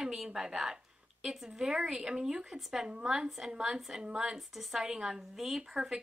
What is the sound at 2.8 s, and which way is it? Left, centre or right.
A woman's voice, centre.